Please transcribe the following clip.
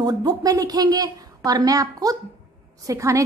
Notebook में लिखेंगे और मैं आपको सिखाने।